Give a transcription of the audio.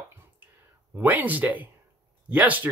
Wednesday, yesterday.